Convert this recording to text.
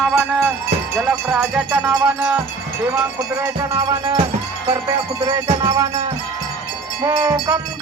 नावानं, जलक राजाच्या नावानं, भीमा कुत्र्याच्या नावानं, करप्या कुत्र्याच्या नावानं, मोकम.